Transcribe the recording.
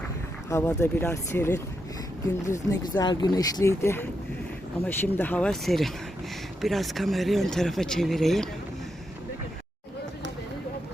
Havada biraz serin. Gündüz ne güzel güneşliydi. Ama şimdi hava serin. Biraz kamerayı ön tarafa çevireyim.